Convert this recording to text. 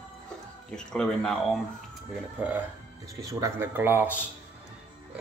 Just gluing that on. We're going to put it's sort of having the glass.